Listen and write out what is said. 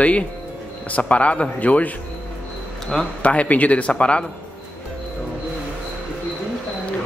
Aí? Essa parada de hoje? Hã? Tá arrependido dessa parada?